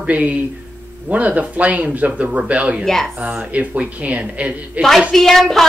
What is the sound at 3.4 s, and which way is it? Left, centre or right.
Speech, right.